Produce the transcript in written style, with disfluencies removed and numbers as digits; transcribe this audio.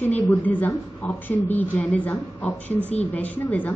A Buddhism, option B Jainism, option C Vaishnavism,